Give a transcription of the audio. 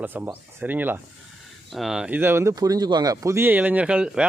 சம்பா. சரிங்களா? இதை வந்து புரிஞ்சுக்குவாங்க புதிய இளைஞர்கள்.